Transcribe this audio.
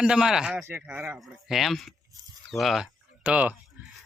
તમારા? હા શેઠ, હારા આપણે. એમ, વાહ. તો.